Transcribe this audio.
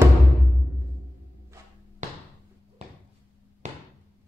(no speech)